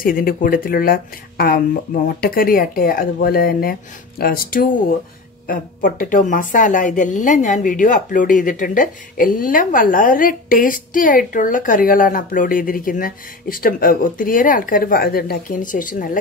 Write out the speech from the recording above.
ഇതിന്റെ കൂട്ടത്തിലുള്ള മുട്ടക്കറി ആട്ടെ, അതുപോലെ തന്നെ സ്റ്റൂ, പൊട്ടറ്റോ മസാല, ഇതെല്ലാം ഞാൻ വീഡിയോ അപ്ലോഡ് ചെയ്തിട്ടുണ്ട്. എല്ലാം വളരെ ടേസ്റ്റി ആയിട്ടുള്ള കറികളാണ് അപ്ലോഡ് ചെയ്തിരിക്കുന്നത്. ഇഷ്ടം ഒത്തിരിയേറെ ആൾക്കാർ അത് ഉണ്ടാക്കിയതിന് ശേഷം നല്ല